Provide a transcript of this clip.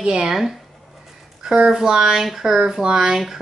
Again, curved line, curved line,